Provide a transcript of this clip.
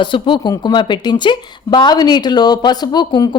పసుపు కుంకుమ పెట్టించి బావి నీటిలో పసుపు కుంకుమ.